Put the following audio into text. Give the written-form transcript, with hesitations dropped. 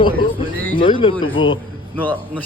No ile to było? No.